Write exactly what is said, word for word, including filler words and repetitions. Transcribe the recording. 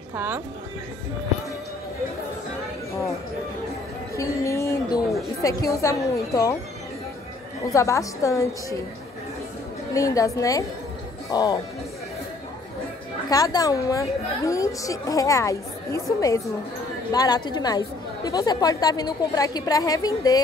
Tá? Ó. Que lindo. Isso aqui usa muito, ó. Usa bastante. Lindas, né? Ó. Cada uma, vinte reais. Isso mesmo. Barato demais. E você pode estar vindo comprar aqui pra revender.